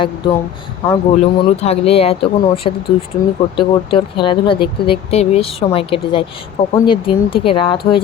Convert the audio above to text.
একদম। আমার গোলুমলু থাকলে এতক্ষণ ওর সাথে দুষ্টুমি করতে করতে, ওর খেলাধুলা দেখতে দেখতে বেশ সময় কেটে যায়। কখন যে দিন থেকে রাত হয়ে।